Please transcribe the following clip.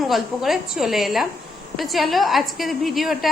গল্প করে চলে এলাম। তো চলো আজকের ভিডিওটা।